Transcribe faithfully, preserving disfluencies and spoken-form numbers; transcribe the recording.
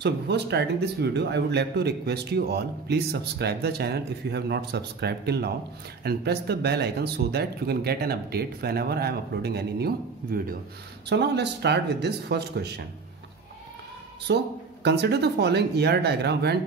So before starting this video, I would like to request you all, please subscribe the channel if you have not subscribed till now, and press the bell icon so that you can get an update whenever I am uploading any new video. So now let's start with this first question. So consider the following E R diagram when